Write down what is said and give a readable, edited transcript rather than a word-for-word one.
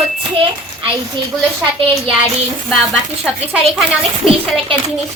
হচ্ছে এই যেগুলোর সাথে ইয়াররিংস বা বাকি সবকিছু। আর এখানে অনেক স্পেশাল একটা জিনিস।